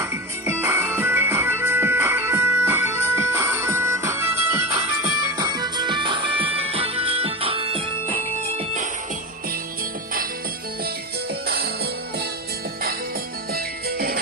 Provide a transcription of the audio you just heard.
(no speech)